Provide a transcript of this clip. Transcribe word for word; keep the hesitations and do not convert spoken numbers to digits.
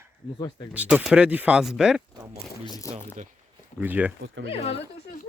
No coś tego. Czy to Freddy Fazbear? Tam masz ludzi, tam widać. Gdzie? Pod kamieniem. Nie, ale to już jest.